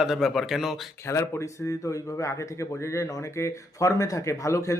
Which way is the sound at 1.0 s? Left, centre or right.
Left.